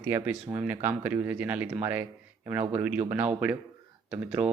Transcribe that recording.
આપીશ. હું એમને કામ કર્યું છે, જેના લીધે મારે એમના ઉપર વિડીયો બનાવવો પડ્યો. તો મિત્રો.